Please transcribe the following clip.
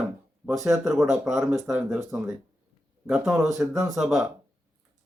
Bus యాత్ర కూడా ప్రారంభిస్తారని తెలుస్తుంది. గతంలో సిద్ధం సభ.